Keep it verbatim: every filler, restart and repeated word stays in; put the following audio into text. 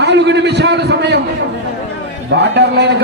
నాలుగు నిమిషాల సమయం. Border line.